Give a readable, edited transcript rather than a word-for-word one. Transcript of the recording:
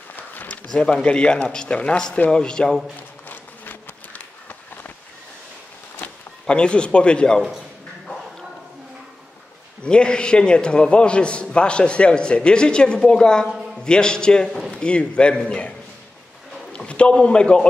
Z Ewangelii Jana, 14 rozdział. Pan Jezus powiedział: niech się nie trwoży wasze serce. Wierzycie w Boga, wierzcie i we mnie. W domu mego